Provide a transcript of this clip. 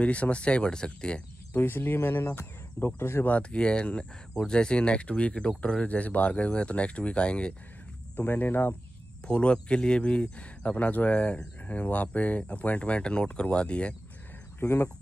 मेरी समस्या ही बढ़ सकती है। तो इसलिए मैंने ना डॉक्टर से बात की है, और जैसे ही next week doctor जैसे बाहर गए हुए हैं तो नेक्स्ट वीक आएंगे, तो मैंने ना फॉलोअप के लिए भी अपना जो है वहाँ पे अपॉइंटमेंट नोट करवा दी है, क्योंकि मैं।